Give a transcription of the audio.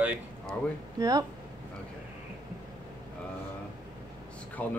Are we? Yep. Okay. It's called.